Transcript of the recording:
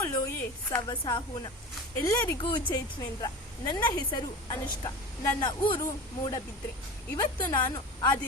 ಲೋಯೆ ಸವಸಾಹೂನ. ಎಲ್ಲರಿಗೂ ಜೈ ಜಿನೇಂದ್ರ. ನನ್ನ ಹೆಸರು ಅನುಷ್ಕಾ. ನನ್ನ ಊರು ಮೂಡಬಿದ್ರೆ. ಇವತ್ತು ನಾನು ಆದಿ.